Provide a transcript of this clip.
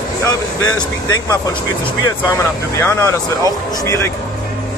Ja, wir denken mal von Spiel zu Spiel. Jetzt fahren wir nach Ljubljana, das wird auch schwierig.